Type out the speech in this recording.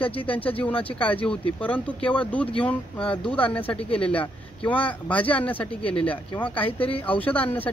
त्यांच्या जीवनाची काळजी होती, परंतु केवळ दूध घेऊन दूध आणण्यासाठी गेलेल्या किंवा भाजी आणण्यासाठी गेलेल्या किंवा काहीतरी औषध आणण्यासाठी.